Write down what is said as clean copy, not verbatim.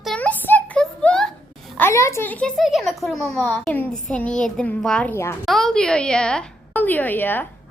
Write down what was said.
Yaptırmış ya kız bu. Alo, çocuk esirgeme kurumu mu? Şimdi seni yedim var ya. Ne oluyor ya? Ne oluyor ya?